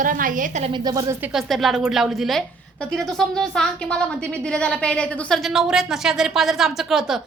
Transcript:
नाहीये, त्याला मी जबरदस्ती कसतरी लाडगुड लावली दिलंय. तर तिला तू समजून सांग की मला म्हणते मी दिले त्याला प्यायला, ते दुसऱ्यांचे नवरे आहेत ना, शेजारी पाजारीचं आमचं कळतं.